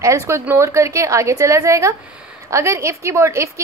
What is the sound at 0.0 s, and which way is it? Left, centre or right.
A woman's voice, right.